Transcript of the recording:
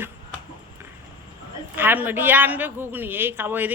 আর রিয়া আনবে ঘুগনি, এই খাবো। এদিকে।